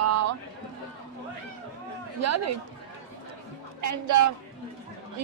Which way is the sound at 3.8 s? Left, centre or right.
Right.